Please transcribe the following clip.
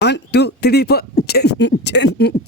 1 2 3 4।